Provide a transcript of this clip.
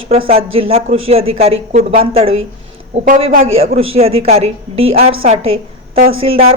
प्रसाद, जिल्हा कृषी अधिकारी कुटबान तडवी, उपविभागीय कृषी अधिकारी DR Sathe, तहसीलदार.